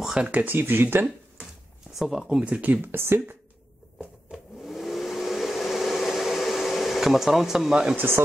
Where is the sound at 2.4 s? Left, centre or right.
Right.